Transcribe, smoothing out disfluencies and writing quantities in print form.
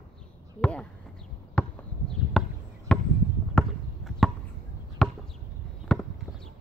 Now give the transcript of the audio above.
Yeah.